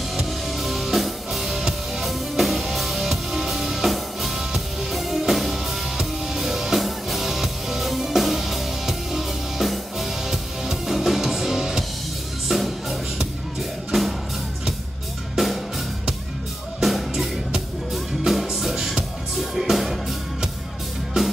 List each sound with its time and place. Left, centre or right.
0.1 s music: centre
12.4 s music: centre
15.3 s music: centre
16.8 s music: centre
21.2 s music: centre